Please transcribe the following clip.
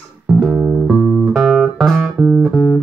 (no speech)